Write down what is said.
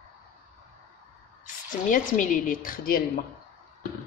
600 مليلتر ديال الماء.